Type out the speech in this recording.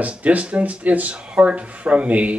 Distanced its heart from me.